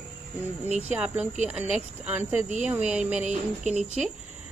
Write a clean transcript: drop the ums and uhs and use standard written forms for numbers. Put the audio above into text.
नीचे आप लोगों के नेक्स्ट आंसर दिए हुए हैं मैंने इनके नीचे।